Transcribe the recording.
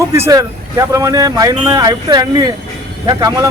दिसेल. त्याप्रमाणे माननीय आयुक्त यांनी या कामाला.